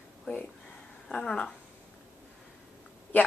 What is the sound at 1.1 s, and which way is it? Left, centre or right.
Speech, centre.